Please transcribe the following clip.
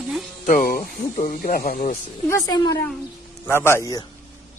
Né? Tô gravando você. E você mora onde? Na Bahia.